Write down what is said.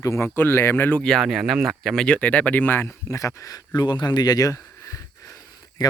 กลุ่มของก้นแหลมและลูกยาวเนี่ยน้ำหนักจะไม่เยอะแต่ได้ปริมาณนะครับ ลูกค่อนข้างที่จะเยอะ นะครับ.